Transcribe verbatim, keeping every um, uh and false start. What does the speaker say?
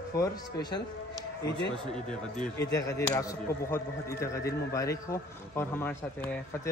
For special Eid Eid Ghadir. Eid Ghadir, आप सबको बहुत बहुत ईद गदीर मुबारक हो। और हमारे साथ फतेह।